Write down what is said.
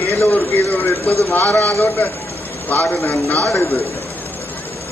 ஏலோர் கீழோர் என்பது மாறாதோன்னு பாடின நாடு இது.